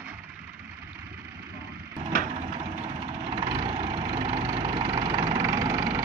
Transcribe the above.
(no speech)